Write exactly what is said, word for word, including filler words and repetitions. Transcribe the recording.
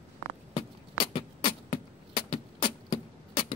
(no speech)